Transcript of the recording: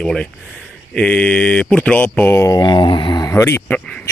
E purtroppo RIP.